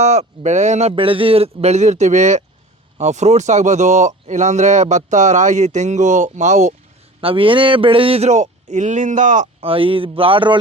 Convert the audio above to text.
ಬೆಳೆನ ಬೆಳೆದಿರ್ತೀವಿ. ಫ್ರೂಟ್ಸ್ ಆಗ್ಬೋದು, ಇಲ್ಲಾಂದರೆ ಭತ್ತ, ರಾಗಿ, ತೆಂಗು, ಮಾವು, ನಾವು ಏನೇ ಬೆಳೆದಿದ್ರು ಇಲ್ಲಿಂದ ಈ ಬಾರ್ಡ್ರ್.